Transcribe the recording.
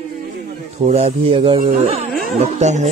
थोड़ा भी अगर लगता है।